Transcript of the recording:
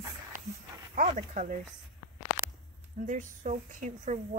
All the colors. And they're so cute for